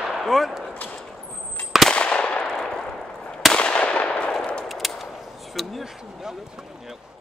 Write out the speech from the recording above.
Går. Funny. Ja.